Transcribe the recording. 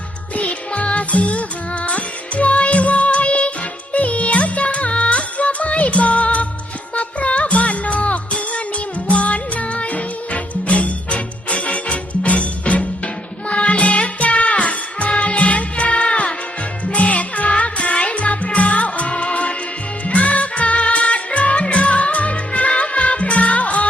รีบมาซื้อหาไวไวๆเดี๋ยวจะหาว่าไม่บอกมะพร้าวบ้านนอกเนื้อนิ่มหวานใน มาแล้วจ้า มาแล้วจ้า แม่ค้าขายมะพร้าวอ่อน อากาศร้อนร้อนน้ำมะพร้าวอ่อน